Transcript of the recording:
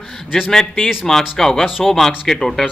जिसमें 30 मार्क्स का होगा, 100 मार्क्स के टोटल।